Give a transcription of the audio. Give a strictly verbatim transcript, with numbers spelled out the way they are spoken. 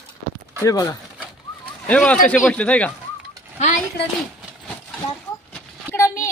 हे बघा, हे बघा कसे बसले आहे का? हा, इकडं मी, इकडं मी.